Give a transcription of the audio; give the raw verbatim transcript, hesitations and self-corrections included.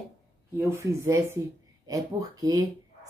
Que eu fizesse, é porque